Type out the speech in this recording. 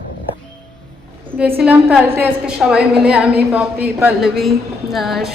গেছিলাম কালকে, আজকে সবাই মিলে, আমি, পপি, পল্লবী।